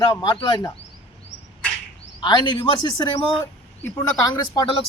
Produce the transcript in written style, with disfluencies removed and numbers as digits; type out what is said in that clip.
మాట్లాడినా ఆయన్ని విమర్శిస్తేనేమో ఇప్పుడున్న కాంగ్రెస్ పార్టీలకు.